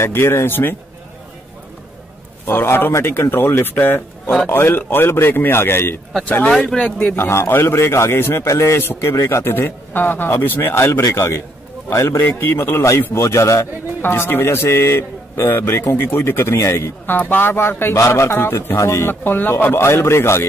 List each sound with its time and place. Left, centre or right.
0.0 s a man's voice: left
2.4 s a man's voice: left
7.2 s a man's voice: left
9.1 s a man's voice: left
9.4 s a man's voice: left
12.4 s a man's voice: left
14.0 s a man's voice: left
17.0 s a man's voice: left
17.9 s a man's voice: left
18.8 s a man's voice: left
19.0 s speech: left
19.7 s a man's voice: left